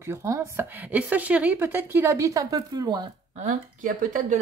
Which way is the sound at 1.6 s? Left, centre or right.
Right.